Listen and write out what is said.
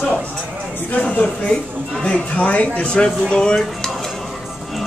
So, because of their faith, they tithe, they serve the Lord.